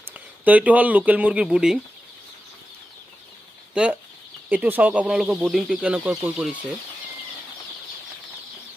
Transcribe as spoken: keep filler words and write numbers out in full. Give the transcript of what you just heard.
তো এইটো হ'ল লোকেল মুৰ্গীৰ ব্ৰুডিং। তো এইটো চাওক আপোনালোকে, ব্ৰুডিংটো কেনেকুৱাকৈ কৰিছে।